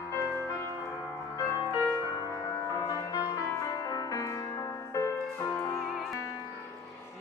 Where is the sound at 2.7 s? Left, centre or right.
Left.